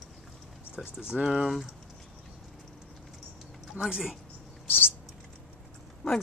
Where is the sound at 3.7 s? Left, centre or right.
Centre.